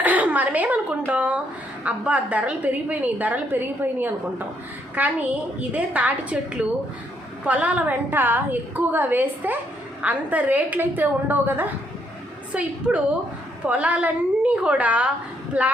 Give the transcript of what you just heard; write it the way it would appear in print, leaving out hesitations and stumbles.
మనమేమనుకుంటాం, అబ్బా ధరలు పెరిగిపోయినాయి, ధరలు పెరిగిపోయినాయి అనుకుంటాం. కానీ ఇదే తాటి చెట్లు పొలాల వెంట ఎక్కువగా వేస్తే అంత రేట్లయితే ఉండవు కదా. సో ఇప్పుడు పొలాలన్నీ కూడా.